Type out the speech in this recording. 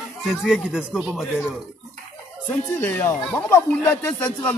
Ceinture ekita sikoyo mpo Magalo. Ceinture ya bango babunda te, ceinture.